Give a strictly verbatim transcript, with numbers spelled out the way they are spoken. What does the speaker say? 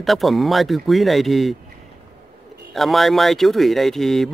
Tác phẩm Mai Tứ Quý này thì à, Mai Mai Chiếu Thủy này thì.